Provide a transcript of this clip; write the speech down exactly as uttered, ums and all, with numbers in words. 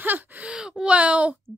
Well,